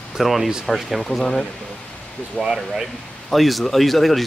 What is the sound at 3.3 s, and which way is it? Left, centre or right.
Speech, centre.